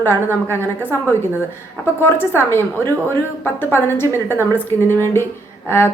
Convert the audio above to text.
കൊണ്ടാണ് നമുക്ക് അങ്ങനെയൊക്കെ സംഭവിക്കുന്നത്. അപ്പോൾ കുറച്ച് സമയം ഒരു 10-15 മിനിറ്റ് നമ്മൾ സ്കിന്നിന് വേണ്ടി